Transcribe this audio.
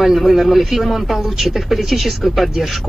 И нормофилам он получит их политическую поддержку.